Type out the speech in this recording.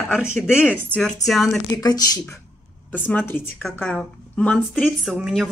Орхидея Стюартиана Пикачип. Посмотрите, какая монстрица у меня.